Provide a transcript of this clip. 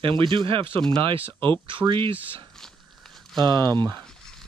And we do have some nice oak trees.